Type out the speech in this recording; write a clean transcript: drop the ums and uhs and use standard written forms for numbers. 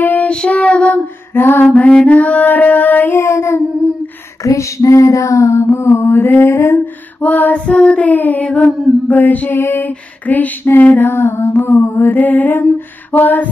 केशवं रामनारायणं कृष्णदामोदरं वासुदेवं भजे. कृष्णदामोदरं.